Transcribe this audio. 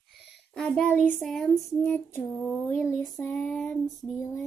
Ada lisensinya cuy, lisens gile.